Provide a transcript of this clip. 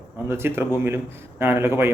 അന്ന് ചിത്രഭൂമിയിലും ഞാനിലൊക്കെ.